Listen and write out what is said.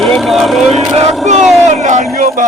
એ મારો ઇલાકો લાલિયો.